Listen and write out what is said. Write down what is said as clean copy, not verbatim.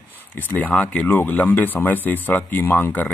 इसलिए यहाँ के लोग लंबे समय से इस सड़क की मांग कर रहे।